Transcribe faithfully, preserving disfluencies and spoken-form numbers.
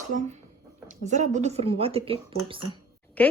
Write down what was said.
Зараз буду формувати кейк-попси.